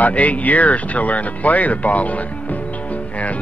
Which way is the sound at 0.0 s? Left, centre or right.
Left.